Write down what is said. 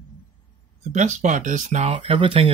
The best part is now everything